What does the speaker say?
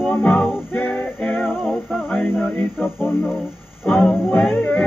Ua mau ke ea o ka ʻāina i ka pono. Auē.